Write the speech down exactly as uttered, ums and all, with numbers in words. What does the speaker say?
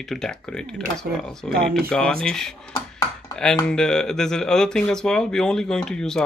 To decorate it as Decorate, well. So we need to garnish. Garnish. And uh, there's another thing as well. We're only going to use our